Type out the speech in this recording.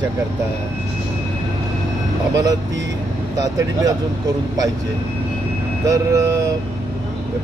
करता आम्हाला ती तातडीने अजून करून पाहिजे. तर.